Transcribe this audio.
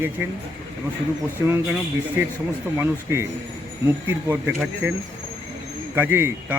গেছেন এবং শুধু পশ্চিমবঙ্গ কেন, বিশ্বের সমস্ত মানুষকে মুক্তির পথ দেখাচ্ছেন। কাজেই।